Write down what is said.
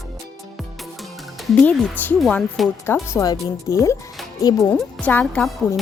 দিয়ে দিচ্ছি 1/4 cup soybean তেল এবং 4 কাপ পরিমাণ।